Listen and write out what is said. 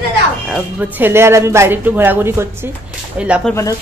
ছেলে আর আমি বাইরে একটু ঘোরাঘুরি করছি। ওই লাফার মানে।